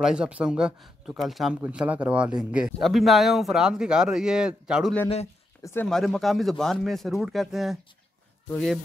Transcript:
पढ़ाई से वापस आऊँगा तो कल शाम को इंशाल्लाह करवा लेंगे। अभी मैं आया हूँ फरहान के घर ये झाड़ू लेने, इसे हमारे मकामी ज़ुबान में सरूट कहते हैं। तो ये।